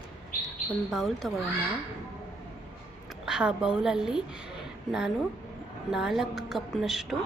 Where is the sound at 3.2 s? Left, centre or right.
Centre.